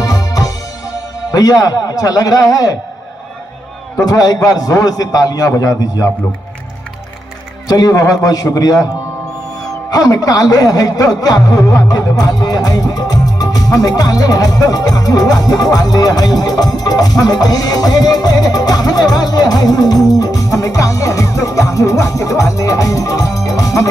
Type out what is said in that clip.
भैया अच्छा लग रहा है तो थोड़ा एक बार जोर से तालियां बजा दीजिए आप लोग। चलिए बहुत बहुत शुक्रिया। हम काले हैं तो क्या हुआ दिल वाले हैं, हम काले हैं तो क्या हुआ दिल वाले हैं, हम तेरे तेरे तेरे चाहने वाले हैं, हम काले हैं तो क्या हुआ दिल वाले हैं। हम।